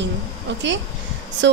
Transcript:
Okay, so.